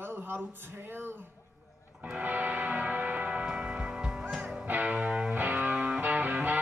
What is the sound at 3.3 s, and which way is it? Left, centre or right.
Church bell, centre.